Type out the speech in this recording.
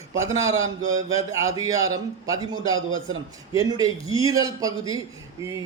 16ஆம் அதிகாரம் 13வது வசனம். என்னுடைய ஈரல் பகுதி.